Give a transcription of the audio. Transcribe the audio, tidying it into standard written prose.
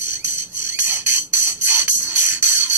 (no speech)